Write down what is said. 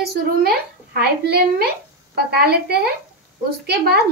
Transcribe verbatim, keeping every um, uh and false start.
शुरू में high flame में पका लेते हैं, उसके बाद।